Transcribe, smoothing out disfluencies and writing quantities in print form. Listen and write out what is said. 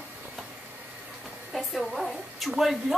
Ben, c'est vrai. Tu vois le blanc?